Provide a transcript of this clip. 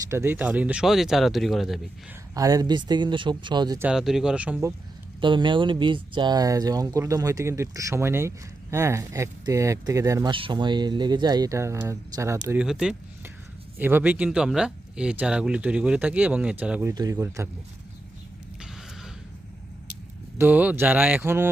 দিই তাহলে কিন্তু সহজে চারা তৈরি করা যাবে। আর এর বীজ থেকে কিন্তু খুব সহজে চারা তৈরি করা সম্ভব। তবে মেহগনি বীজ যে অঙ্কুরোদগম হইতে কিন্তু একটু সময় নেয়, হ্যাঁ, 1 থেকে 1.5 মাস সময় লেগে যায় এটা চারা তৈরি হতে। এভাবেই কিন্তু আমরা এই চারাগুলি তৈরি করে থাকি এবং এই চারাগুলি তৈরি করে থাকব। তো যারা এখনও